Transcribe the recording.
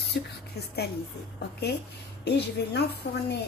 Sucre cristallisé, ok? Et je vais l'enfourner.